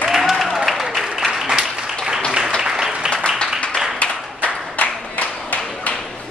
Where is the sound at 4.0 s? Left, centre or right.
Left.